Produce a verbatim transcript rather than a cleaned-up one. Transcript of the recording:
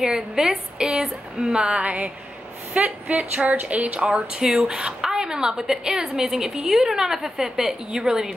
Here, this is my Fitbit Charge H R two. I am in love with it. It is amazing. If you do not have a Fitbit, you really need